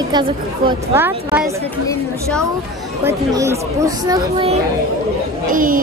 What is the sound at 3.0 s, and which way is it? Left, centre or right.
Speech, centre.